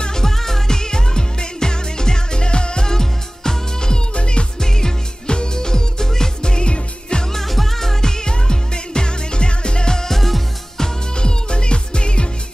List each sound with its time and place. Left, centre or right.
0.1 s music: centre; by 2.9 s left
2.9 s music: centre
4.1 s music: left
4.6 s music: left
6.5 s music: left
7.3 s music: centre; by 9.9 s left
9.9 s music: centre
11.1 s music: left